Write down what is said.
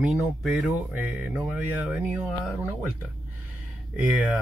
Pero no me había venido a dar una vuelta.